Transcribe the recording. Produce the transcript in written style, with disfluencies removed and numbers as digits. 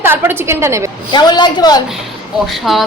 তারপরে চিকেনটা নেবে। কেমন লাগছে বল? অসাধারণ।